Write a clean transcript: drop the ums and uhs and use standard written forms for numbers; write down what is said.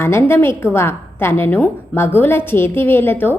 ఆనందం ఎక్కువ. తనను మగువల చేతివేళ్లతో.